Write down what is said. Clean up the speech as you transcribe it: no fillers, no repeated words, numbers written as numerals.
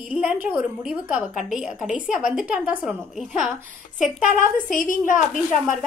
இல்லைன்ற ஒரு முடிவுக்கு அவ கடைசியா வந்துட்டான்னு தான் சொல்லணும். ஏன்னா செத்தாலாவது செய்வீங்களா அப்படின்ற மாதிரி.